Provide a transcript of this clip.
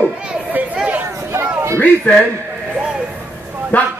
Wie zijn? Dat.